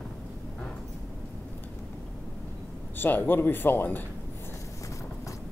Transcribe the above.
So, what do we find?